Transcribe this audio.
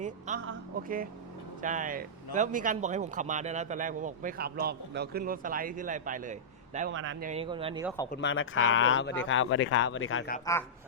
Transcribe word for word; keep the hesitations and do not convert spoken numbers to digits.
อ่ะอ่ะโอเค ใช่ แล้วมีการบอกให้ผมขับมาด้วยนะตอนแรกผมบอกไม่ขับหรอกเดี๋ยวขึ้นรถสไลด์ขึ้นอะไรไปเลย ได้ประมาณนั้นอย่างนี้ก็วันนี้ก็ขอบคุณมากนะครับสวัสดีครับสวัสดีครับสวัสดีครับครับอ่ะ